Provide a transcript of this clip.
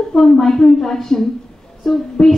For microinteraction, so